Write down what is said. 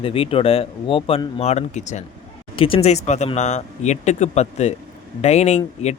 இந்த வீட்டோட open modern kitchen. Kitchen size பார்த்தோம்னா 8க்கு 10, டைனிங்.